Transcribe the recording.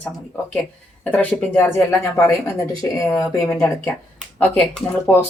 മതി. ഓക്കെ, എത്ര shipping charge എല്ലാം ഞാൻ പറയും. എന്നിട്ട് പേയ്മെൻറ്റ് അടയ്ക്കാം. ഓക്കെ, നമ്മൾ പോസ്റ്റ്.